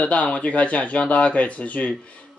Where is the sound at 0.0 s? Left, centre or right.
Left.